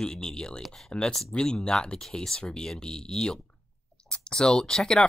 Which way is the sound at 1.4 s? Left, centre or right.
Centre.